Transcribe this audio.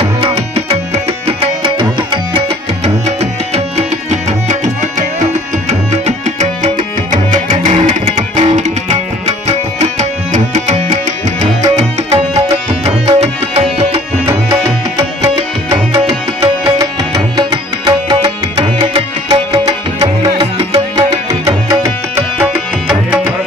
(no speech)